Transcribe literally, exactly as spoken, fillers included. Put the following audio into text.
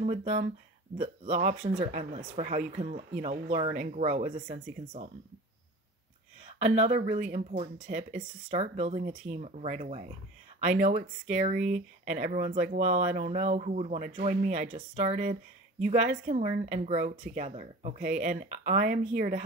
With them. The, the options are endless for how you can, you know, learn and grow as a Scentsy consultant. Another really important tip is to start building a team right away. I know it's scary and everyone's like, well, I don't know who would wanna join me. I just started. You guys can learn and grow together, okay? And I am here to help.